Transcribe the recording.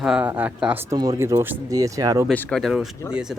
একটা আস্ত মুরগির রোস্ট দিয়েছে, আরও বেশ কয়টা রোস্ট দিয়েছে।